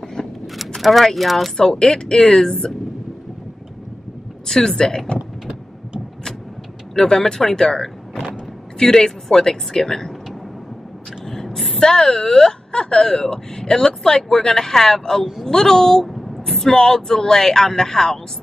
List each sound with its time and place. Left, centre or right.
0.0 s vehicle: centre
0.8 s speech: centre
1.6 s speech: centre
4.5 s speech: centre
7.1 s speech: centre
11.2 s a sound: centre
11.8 s speech: left
14.5 s speech: centre
16.1 s a sound: centre
16.7 s speech: centre